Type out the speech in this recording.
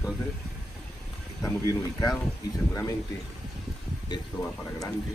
Entonces, está muy bien ubicado y seguramente esto va para grande.